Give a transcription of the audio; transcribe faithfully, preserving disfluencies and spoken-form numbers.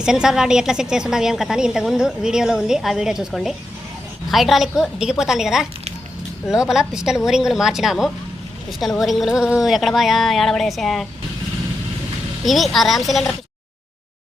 Censor rod ఎట్లా set చేస్తున్నాం ఏం కదా అని ఇంతకుముందు వీడియోలో ఉంది, ఆ వీడియో చూసుకోండి. హైడ్రాలిక్ దిగిపోతుంది కదా, లోపల పిస్టల్ ఓరింగులు మార్చినాము. పిస్టల్ ఓరింగులు ఎక్కడ బాయా ఏడబడేసా? ఇవి ఆ ర్యామ్ సిలిండర్.